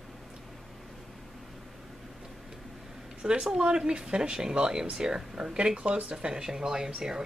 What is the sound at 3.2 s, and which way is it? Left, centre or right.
Speech, centre.